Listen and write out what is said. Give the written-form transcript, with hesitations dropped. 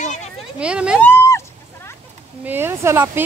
Mire, mire. Mire, se la pica.